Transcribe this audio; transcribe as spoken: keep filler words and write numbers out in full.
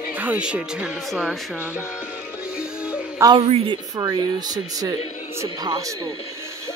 Probably should turn the flash on. I'll read it for you since it's impossible.